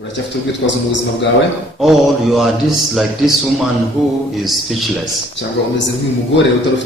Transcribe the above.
Uracyafite urwitwazo mu buzima bwawe? Or you are like this woman who is speechless? Cyangwa umeze nk'uyu mugore utari ufite.